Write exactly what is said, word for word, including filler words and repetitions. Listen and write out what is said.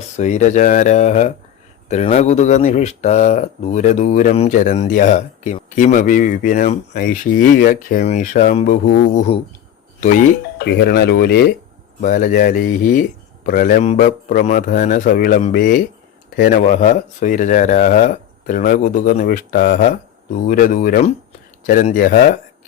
സ്വൈരചാരാഃ തൃണകുതുകനിവിഷ്ടാ ദൂരദൂരം ചരന്ത്യഃ കിമപി വിപിനം ഐഷീകഖ്യമീഷാം ബഭൂവുഃ. ത്വയി വിഹരണലോലേ ബാലജാലൈഃ പ്രലംബപ്രമഥനസവിളംബേ ധേനവഃ സ്വൈരചാരാഃ തൃണകുതുകനിവിഷ്ടാഃ ദൂരദൂരം ചരന്ത്യഃ.